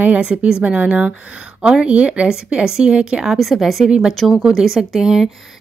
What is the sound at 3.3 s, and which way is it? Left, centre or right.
Speech, centre.